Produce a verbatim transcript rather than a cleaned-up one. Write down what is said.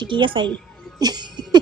Chiquillas ahí.